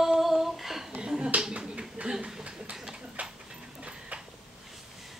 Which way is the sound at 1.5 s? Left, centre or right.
Centre.